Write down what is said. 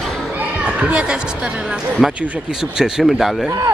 A ty? Ja też 4 lata. Macie już jakieś sukcesy, medale?